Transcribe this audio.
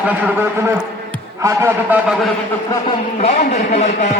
শুরু করেছিল হাতি হাতি পা বাগলে, কিন্তু প্রথম রাউন্ডের খেলার।